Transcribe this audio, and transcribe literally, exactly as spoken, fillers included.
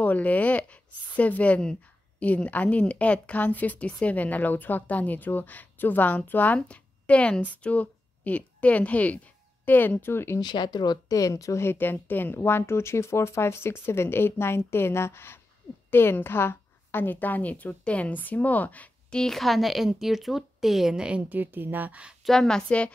Leh seven in an in add khan fifty seven a lo chhuak ta ni chu. Chuwang chuan tens chu ih ten hei ten chu in hria tiraw ten chu hei ten ten one two three four five six seven eight nine ten a ten kha ani ta ni chu tens hi maw. T khan a entir chu ten a entir tihna chuan mahse.